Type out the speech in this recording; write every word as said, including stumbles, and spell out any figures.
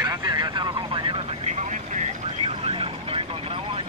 Gracias, gracias a los compañeros. Efectivamente, nos encontramos aquí.